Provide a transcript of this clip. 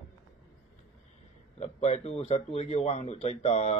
Lepas tu satu lagi orang duk cerita.